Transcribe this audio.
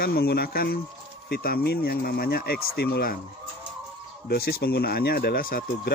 Menggunakan vitamin yang namanya X-stimulan. Dosis penggunaannya adalah 1 gram.